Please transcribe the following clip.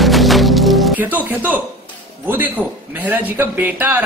खेतो खेतो, वो देखो मेहरा जी का बेटा।